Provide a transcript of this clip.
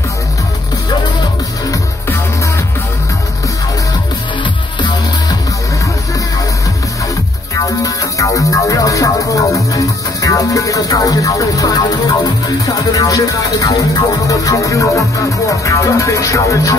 Yo, time to move. Lock it in the find your space, find your groove. Time to lose your mind, you don't know what you do, and I'm like what? Graphics trying to.